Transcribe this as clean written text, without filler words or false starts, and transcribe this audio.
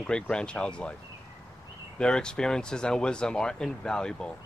Great-grandchild's life. Their experiences and wisdom are invaluable.